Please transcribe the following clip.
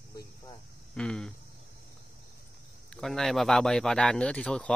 Mình pha. Ừ. Con này mà vào bầy vào đàn nữa thì thôi khó.